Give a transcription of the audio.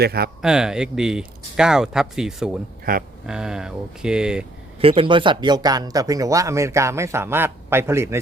เลยครับ เออ XD 9/40 ครับ โอเค คือเป็นบริษัทเดียวกัน แต่เพียงแต่ว่าอเมริกาไม่สามารถไปผลิตใน